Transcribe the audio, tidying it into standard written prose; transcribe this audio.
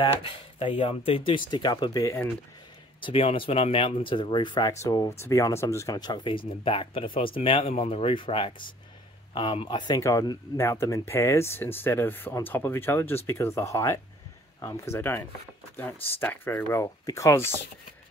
That they do stick up a bit, and to be honest, when I mount them to the roof racks, or to be honest, I'm just going to chuck these in the back, but if I was to mount them on the roof racks, I think I'd mount them in pairs instead of on top of each other, just because of the height, because they don't stack very well. Because